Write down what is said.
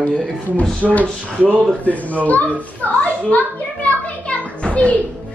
Ik voel me zo schuldig tegenover je. Stop, welke ik heb gezien.